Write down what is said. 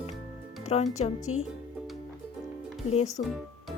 3 ચમચી લેશું.